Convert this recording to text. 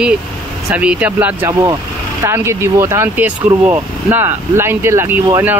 Sabi, etia blood jabo, tahan ke dibo, tahan test kuribo na, line te lagibo, ena.